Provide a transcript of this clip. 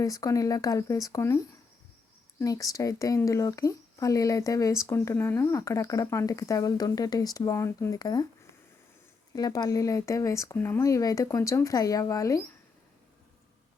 వేసుకొని ఇలా కలిపేసుకొని నెక్స్ట్ అయితే ఇందులోకి పల్లీలు అయితే వేసుకుంటున్నాను. అక్కడక్కడ పంటకి తగులుతుంటే టేస్ట్ బాగుంటుంది కదా. ఇలా పల్లీలు అయితే వేసుకున్నాము. ఇవైతే కొంచెం ఫ్రై అవ్వాలి.